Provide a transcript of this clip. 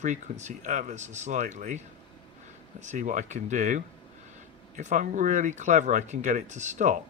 Frequency ever so slightly. Let's see what I can do. If I'm really clever, I can get it to stop.